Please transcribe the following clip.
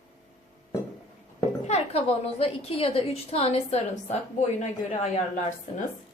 Her kavanozda 2 ya da 3 tane sarımsak, boyuna göre ayarlarsınız.